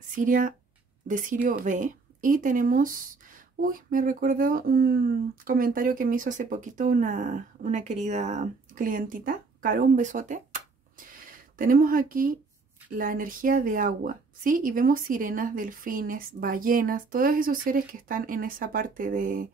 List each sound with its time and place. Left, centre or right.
0.1 s speech: right